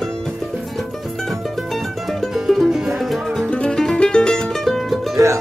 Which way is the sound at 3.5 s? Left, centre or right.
Centre.